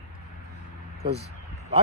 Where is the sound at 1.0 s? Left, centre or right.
Right.